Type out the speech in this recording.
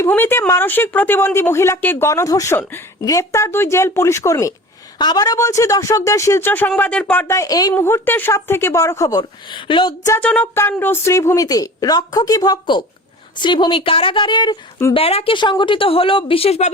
শ্রীভূমিতে মানসিক প্রতিবন্ধী মহিলাকে গণধর্ষণ, গ্রেপ্তার দুই জেল পুলিশ কর্মী। আবারও বলছি দর্শকদের, শিলচর সংবাদের পর্দায় এই মুহূর্তের সব থেকে বড় খবর, লজ্জাজনক কাণ্ড শ্রীভূমিতে, রক্ষকই ভক্ষক। শ্রীভূমি কারাগারের ব্যারাকে সংঘটিত হলো বিশেষভাবে।